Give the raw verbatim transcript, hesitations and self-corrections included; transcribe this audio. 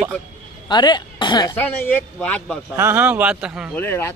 अरे ऐसा नहीं, एक बात बता। हाँ हाँ बात हाँ। बोले रात।